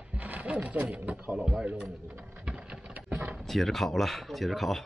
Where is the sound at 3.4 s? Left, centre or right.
Centre.